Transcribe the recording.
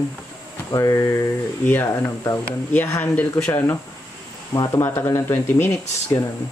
Or anong tawag doon? Iya-handle ko siya, no? Mga tumatagal ng 20 minutes, ganun.